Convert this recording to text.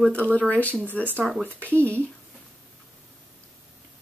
With alliterations that start with P.